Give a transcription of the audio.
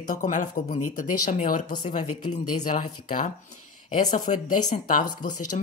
Então, como ela ficou bonita, deixa meia hora que você vai ver que lindeza ela vai ficar. Essa foi de 10 centavos que vocês também.